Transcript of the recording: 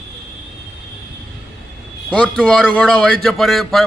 court వారు కూడా వైద్య